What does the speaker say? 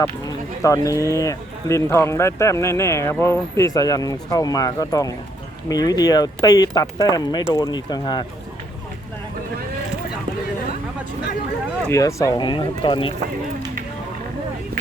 ครับตอนนี้ลินทองได้แต้มแน่ๆครับเพราะพี่สายันเข้ามาก็ต้องมีวิธีตีตัดแต้มไม่โดนอีกต่างหาก เสีย2นะครับตอนนี้